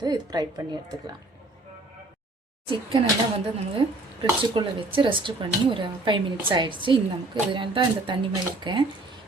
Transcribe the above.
இது ஃப்ரை பண்ணி எடுத்துக்கலாம். சிக்கன் எல்லாம் வந்து நம்ம ஃப்ரிட்ஜுக்குள்ளே வச்சு ரெஸ்ட் பண்ணி ஒரு 5 மினிட்ஸ் ஆகிடுச்சு. இன்னும் நமக்கு இதனால தான் இந்த தண்ணி மாதிரி இருக்கேன்.